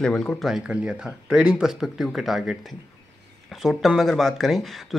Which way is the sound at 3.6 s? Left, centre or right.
Centre.